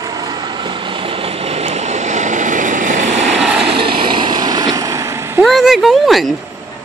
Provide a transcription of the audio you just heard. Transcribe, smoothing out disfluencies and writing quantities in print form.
Where are they going?